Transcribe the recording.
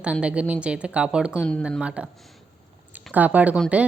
తన దగ్గర నుంచి అయితే కాపాడుకుందనమాట. కాపాడుకుంటే.